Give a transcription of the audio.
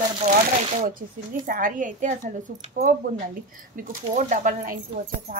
Border అయితే వచ్చేసింది. శారీ అయితే అసలు సూపర్బ్ ఉందండి. మీకు 499కి వచ్చే.